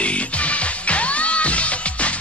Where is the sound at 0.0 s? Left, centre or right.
Left.